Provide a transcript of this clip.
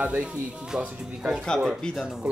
Aí que gosta de brincar de colocar bebida no.